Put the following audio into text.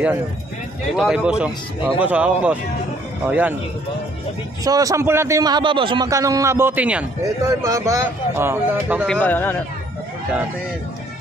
Yan. Ito kay boss, oh. Oh, boss, oh, hawak boss. Oh, yan. So, sample natin yung mahaba, boss. So, magkano ang abutin yan? Ito ay mahaba. Oh, pang timba yan. Ano? Yan.